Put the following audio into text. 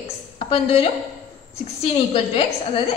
അപ്പോൾ എന്ത് വരും? 16 equal to X, അതായത്.